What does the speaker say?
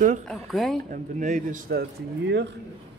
Oké. En beneden staat hij hier.